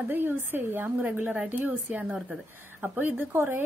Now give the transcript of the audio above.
അത് യൂസ് ചെയ്യാം, റെഗുലറായിട്ട് യൂസ് ചെയ്യാന്ന് ഓർത്തത്. അപ്പോൾ ഇത് കുറേ